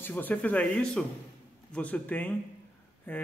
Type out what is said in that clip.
Se você fizer isso, você tem